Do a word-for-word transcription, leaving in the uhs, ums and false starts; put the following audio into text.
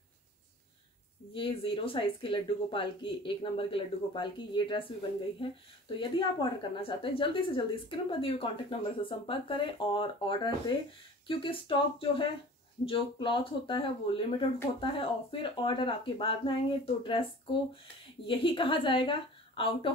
ये zero size के लड्डू गोपाल की, एक नंबर के लड्डू गोपाल की ये ड्रेस भी बन गई है। तो यदि आप ऑर्डर करना चाहते हैं जल्दी से जल्दी स्क्रीन पर दिए हुए कॉन्टैक्ट नंबर से संपर्क करें और ऑर्डर दें, क्योंकि स्टॉक जो है, जो क्लॉथ होता है वो लिमिटेड होता है और फिर ऑर्डर आपके बाद में आएंगे तो ड्रेस को यही कहा जाएगा आउट ऑफ।